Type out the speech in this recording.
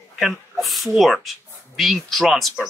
can afford being transparent.